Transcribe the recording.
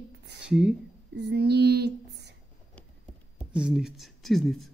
تي زنيت. زنيت، تيزنيت.